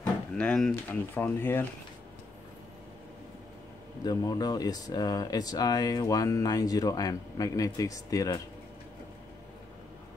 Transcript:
And then on front here, the model is HI190M magnetic stirrer.